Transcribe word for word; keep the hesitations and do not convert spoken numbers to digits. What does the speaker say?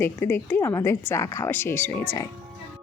দেখতে দেখতেই আমাদের চা খাওয়া শেষ হয়ে যায়।